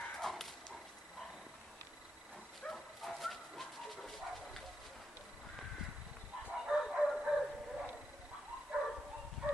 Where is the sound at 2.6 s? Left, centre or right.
Centre.